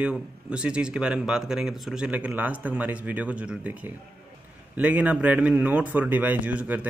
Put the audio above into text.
उसी चीज़ के बारे में बात करेंगे, तो शुरू से लेकर लास्ट तक हमारी इस वीडियो को जरूर देखिएगा। लेकिन आप Redmi Note 4 device use करते